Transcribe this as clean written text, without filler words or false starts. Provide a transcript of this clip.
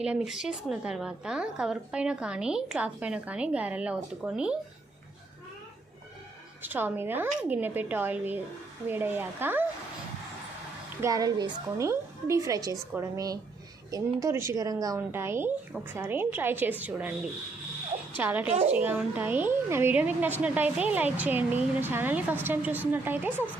ఇలా మిక్స్ చేసుకున్న తర్వాత కవర్ పైన కానీ క్లాత్ పైన కానీ గారెల్లా ఒత్తుకొని స్టవ్ మీద గిన్నె పెట్టి ఆయిల్ వేడయ్యాక గారెలు వేసుకొని డీప్ ఫ్రై చేసుకోవడమే. ఎంతో రుచికరంగా ఉంటాయి. ఒకసారి ట్రై చేసి చూడండి, చాలా టేస్టీగా ఉంటాయి. నా వీడియో మీకు నచ్చినట్టయితే లైక్ చేయండి. నా ఛానల్ని ఫస్ట్ టైం చూస్తున్నట్టయితే సబ్స్క్రైబ్.